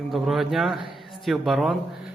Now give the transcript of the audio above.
Доброго дня, стіл Барон.